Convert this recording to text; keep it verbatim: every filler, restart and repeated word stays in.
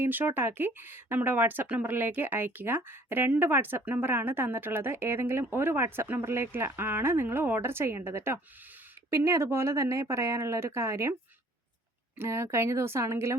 സ്ക്രീൻഷോട്ടാക്കി നമ്മുടെ വാട്സപ്പ് നമ്പറിലേക്ക് അയയ്ക്കുക. രണ്ട് വാട്സപ്പ് നമ്പറാണ് തന്നിട്ടുള്ളത്. ഏതെങ്കിലും ഒരു വാട്സപ്പ് നമ്പറിലേക്ക് ആണ് നിങ്ങൾ ഓർഡർ ചെയ്യേണ്ടത് കേട്ടോ. പിന്നെ അതുപോലെ തന്നെ പറയാനുള്ളൊരു കാര്യം, കഴിഞ്ഞ ദിവസമാണെങ്കിലും.